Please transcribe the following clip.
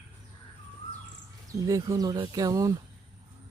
দেখুন ওরা কেমন।